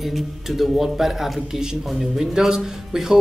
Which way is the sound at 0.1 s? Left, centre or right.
Centre.